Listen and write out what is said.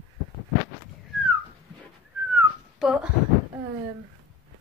But.